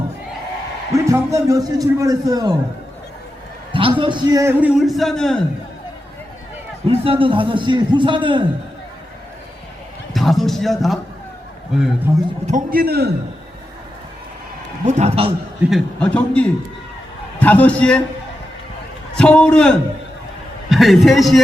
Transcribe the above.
우리 경남 몇 시에 출발했어요? 5시에. 우리 울산은? 울산도 5시, 부산은 5시야 다? 네, 5시. 경기는? 뭐 다, 예. 아, 경기 5시에? 서울은 3시에.